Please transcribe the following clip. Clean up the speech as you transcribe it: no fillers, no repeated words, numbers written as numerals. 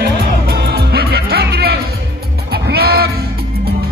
With the thunderous applause.